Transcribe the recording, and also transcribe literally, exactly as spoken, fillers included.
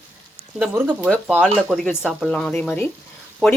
இந்த முருங்கைப்பூவை பாலில் கொதிக்க வச்சு சாப்பிட்லாம். அதே மாதிரி பொடி.